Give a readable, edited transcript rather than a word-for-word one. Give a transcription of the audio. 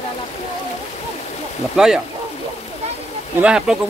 La playa. Y no hace poco.